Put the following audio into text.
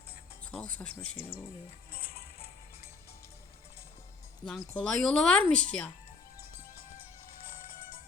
Salak saçma şeyler oluyor. Lan kolay yolu varmış ya.